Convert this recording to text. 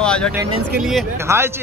आज अटेंडेंस के लिए। हाय।